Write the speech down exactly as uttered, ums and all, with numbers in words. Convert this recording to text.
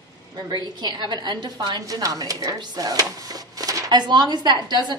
Remember, you can't have an undefined denominator, so as long as that doesn't